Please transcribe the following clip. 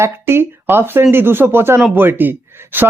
1টি, option D 295টি।